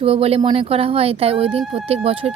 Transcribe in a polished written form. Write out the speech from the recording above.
শুভ বলে মনে করা হয়, তাই ওই দিন প্রত্যেক বছর।